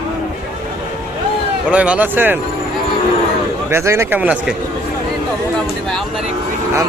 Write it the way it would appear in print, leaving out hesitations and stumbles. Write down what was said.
বড় ভাই, ভালো আছেন? বেচা কিনা কেমন আজকে?